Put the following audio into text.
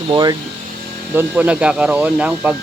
Board, doon po nagkakaroon ng pag